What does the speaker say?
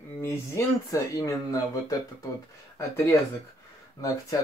мизинца, именно вот этот вот отрезок ногтя.